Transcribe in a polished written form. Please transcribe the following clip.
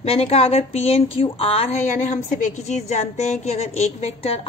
मैंने कहा अगर P and Q R है, यानी हम सिर्फ एक ही चीज जानते हैं कि अगर एक वेक्टर